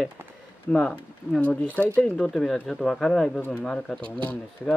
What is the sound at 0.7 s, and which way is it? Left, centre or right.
Speech, centre.